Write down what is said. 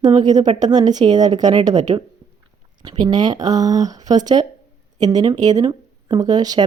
നമുക്കിത് പെട്ടെന്ന് തന്നെ ചെയ്തെടുക്കാനായിട്ട് പറ്റും. പിന്നെ ഫസ്റ്റ് എന്തിനും ഏതിനും നമുക്ക്.